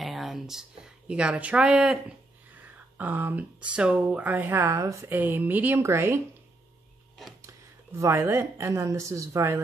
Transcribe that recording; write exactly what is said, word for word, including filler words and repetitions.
And you gotta try it. Um, so I have a medium gray, violet, and then this is violet.